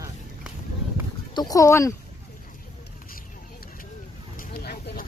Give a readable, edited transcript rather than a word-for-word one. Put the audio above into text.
ทุกคน